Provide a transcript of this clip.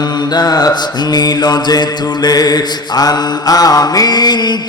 নিল যে তুলে আল আমিন।